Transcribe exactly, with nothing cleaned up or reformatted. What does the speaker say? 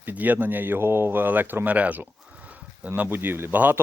Під'єднання його в електромережу на будівлі. Багато.